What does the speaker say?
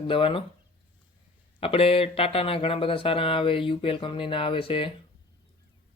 દવાનો. આપણે ટાટાના ઘણા બધા સારા આવે, યુપીએલ કંપનીના આવે છે.